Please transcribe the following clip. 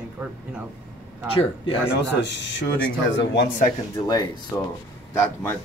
Or, you know. Sure. Yeah. And also shooting has a 1 second delay, so that might